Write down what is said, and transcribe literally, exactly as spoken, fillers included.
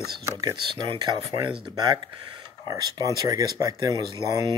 This is what gets snow in California. This is the back. Our sponsor, I guess, back then was Long.